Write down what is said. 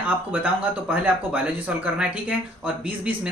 आपको बताऊंगा। तो पहले आपको बायोलॉजी सॉल्व करना है, ठीक है, और 20-20 मिनट।